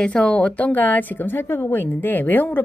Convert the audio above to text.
그래서 어떤가 지금 살펴보고 있는데 외형으로.